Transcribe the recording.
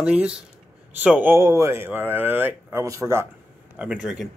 These. So, oh, wait, I almost forgot. I've been drinking.